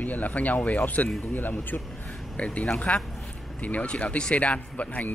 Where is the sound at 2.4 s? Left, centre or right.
Left.